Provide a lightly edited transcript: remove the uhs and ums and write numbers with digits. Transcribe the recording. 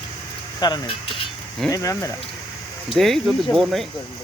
কারণে নেবেন আপনারা? দেই যদি বনে।